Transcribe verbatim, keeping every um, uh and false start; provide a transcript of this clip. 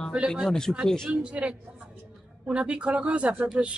Volevo Opinione su questo? Aggiungere una piccola cosa proprio.